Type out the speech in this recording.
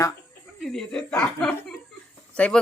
มันสิดีดใส่ตา ใส่เบิ่ง